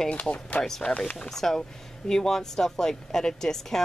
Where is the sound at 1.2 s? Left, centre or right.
Centre.